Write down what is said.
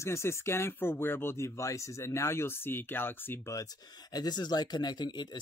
It's going to say scanning for wearable devices, and now you'll see Galaxy Buds. And this is like connecting it.